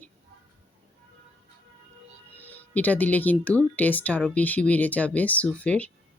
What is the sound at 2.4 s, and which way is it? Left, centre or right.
Speech, centre.